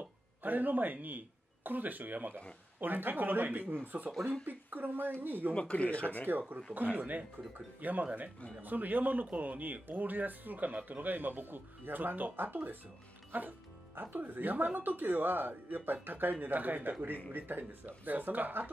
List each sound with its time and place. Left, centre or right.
0.4 s speech: right
5.5 s speech: left
6.2 s speech: right
7.0 s speech: right